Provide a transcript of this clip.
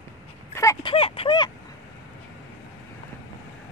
ធ្លាក់ធ្លាក់ធ្លាក់។